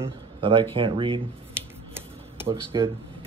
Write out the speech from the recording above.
That I can't read. Looks good.